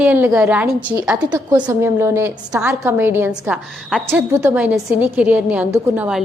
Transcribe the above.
కమేడియన్లుగా రాణించి అతి తక్కువ సమయంలోనే స్టార్ కమేడియన్స్గా అత్యద్భుతమైన సినీ కెరియర్ని అందుకున్న వాళ్ళు.